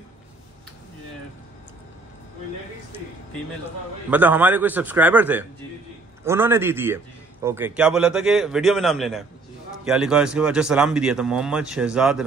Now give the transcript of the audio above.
Female. मतलब हमारे कोई सब्सक्राइबर थे, उन्होंने दी थी ये। ओके, क्या बोला था कि वीडियो में नाम लेना है, क्या लिखा है इसके बाद? अच्छा, सलाम भी दिया था मोहम्मद शहजाद।